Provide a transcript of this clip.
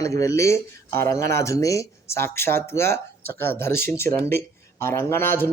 వెళ్ళి ఆ రంగనాథుని సాక్షాత్తుగా చక్కగా దర్శించి రండి. ఆ రంగనాథుని.